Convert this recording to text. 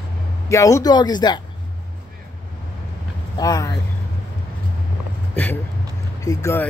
Yo, who dog is that? All right. He good.